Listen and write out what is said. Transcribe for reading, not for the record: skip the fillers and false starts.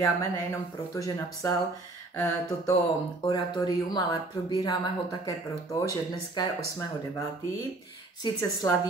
Nejenom proto, že napsal toto oratorium, ale probíráme ho také proto, že dneska je 8. 9. Sice slaví